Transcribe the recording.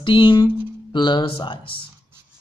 Steam plus ice.